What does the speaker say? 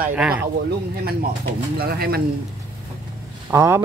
แล้วก็เอา volume ให้มันเหมาะสมแล้วก็ให้มัน อ๋อ